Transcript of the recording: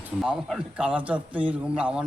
আমার কালাচাঁদ তো এরকম আমার।